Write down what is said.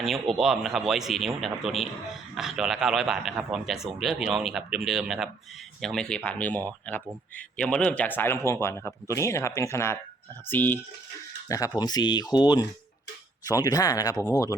นิ้วอบอ้อมนะครับไว้4นิ้วนะครับตัวนี้อ่ะดอกละ900 บาทนะครับพร้อมจัดส่งเด้อพี่น้องนี่ครับเดิมๆนะครับ ยังไม่เคยผ่านมือหมอนะครับผมเดี๋ยวมาเริ่มจากสายลำโพงก่อนนะครับผมตัวนี้นะครับเป็นขนาดนะครับ4นะครับผม4คูณ2.5นะครับผมโอ้ตัว